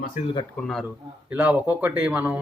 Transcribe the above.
మసీదులు కట్టుకున్నారు. ఇలా ఒక్కొక్కటి మనం.